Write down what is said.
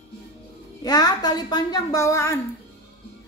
Ya, tali panjang bawaan.